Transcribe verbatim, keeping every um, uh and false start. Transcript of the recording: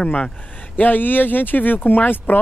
E aí a gente viu que o mais próximo